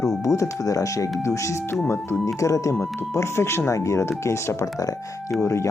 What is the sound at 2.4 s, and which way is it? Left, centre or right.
Speech, left.